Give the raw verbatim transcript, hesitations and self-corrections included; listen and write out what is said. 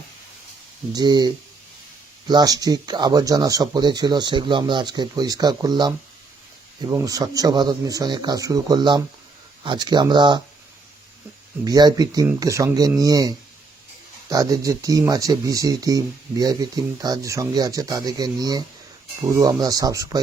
যে প্লাস্টিক আবর্জনা সব পড়েছিল, সেগুলো আমরা আজকে পরিষ্কার করলাম এবং স্বচ্ছ ভারত মিশনের কাজ শুরু করলাম। আজকে আমরা ভিআইপি টিমকে সঙ্গে নিয়ে, তাদের যে টিম আছে, VC team, VIP team তার যে সঙ্গে আছে, তাদেরকে নিয়ে পুরো আমরা সাফ সাফাই।